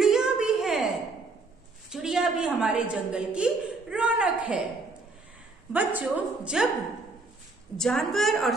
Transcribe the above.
भी है। चिड़िया भी हमारे जंगल की रौनक है। बच्चों, जब जानवर और